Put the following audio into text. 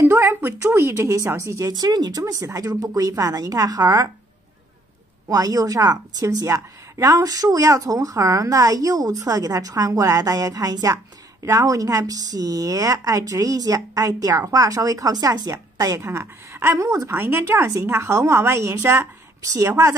很多人不注意这些小细节，其实你这么写它就是不规范的。你看横儿往右上倾斜，然后竖要从横的右侧给它穿过来，大家看一下。然后你看撇，哎，直一些，哎，点儿画稍微靠下些，大家看看，哎，木字旁应该这样写，你看横往外延伸，撇画在。